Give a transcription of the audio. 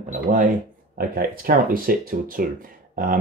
And away. Okay, it's currently set to a 2.